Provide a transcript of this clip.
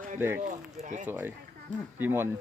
เลขสวยๆพี่มน